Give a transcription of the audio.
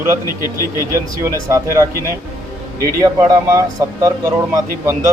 સુરતની કેટલીક એજન્સીઓને સાથે રાખીને ડેડિયાપાડામાં 17 કરોડમાંથી 15.